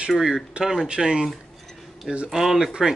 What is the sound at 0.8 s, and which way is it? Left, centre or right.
Speech, right.